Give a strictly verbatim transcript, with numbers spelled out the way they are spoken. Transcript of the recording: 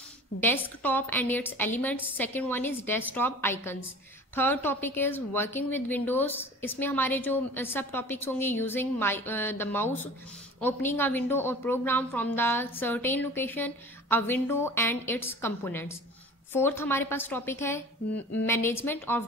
Desktop and its elements. Second one is desktop icons. Third topic is working with Windows. इसमें हमारे जो सब topics होंगे using the mouse, opening a window or program from the certain location, a window and its components. Fourth हमारे पास topic है management of.